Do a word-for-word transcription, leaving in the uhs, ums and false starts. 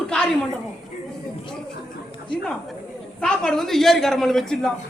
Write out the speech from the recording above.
காரிய மண்டபம். என்ன சாப்பாடு வந்து ஏரி கரமலை வச்சிடலாம்.